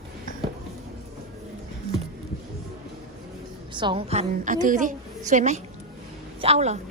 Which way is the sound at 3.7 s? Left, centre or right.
Centre.